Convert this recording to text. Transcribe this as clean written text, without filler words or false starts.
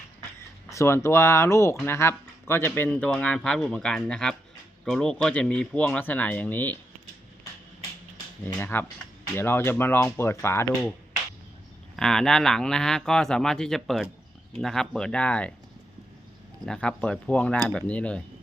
ส่วนตัวลูกนะครับ ก็จะเป็นตัวงานพาร์ทวูดเหมือนกันนะครับ ตัวลูกก็จะมีพ่วงลักษณะอย่างนี้ นี่นะครับ เดี๋ยวเราจะมาลองเปิดฝาดู ด้านหลังนะฮะก็สามารถที่จะเปิดนะครับ เปิดได้ นะครับ เปิดพ่วงได้แบบนี้เลย